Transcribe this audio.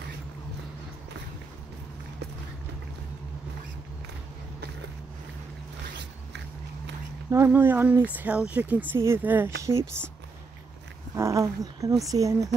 Normally on these hills you can see the sheeps. I don't see anything.